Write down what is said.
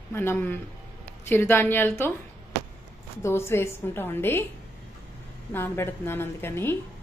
మనం చిరుధాన్యాలతో దోశ వేసుకుంటామండి, నానబెడుతున్నాను అందుకని.